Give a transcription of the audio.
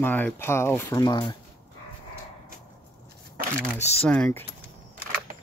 My pile for my sink.